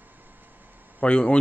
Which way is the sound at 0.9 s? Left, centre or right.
Left.